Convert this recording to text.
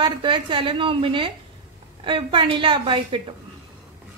വറുത്ത് വെച്ചാൽ നോമ്പിന് പണി ലാഭമായി കിട്ടും.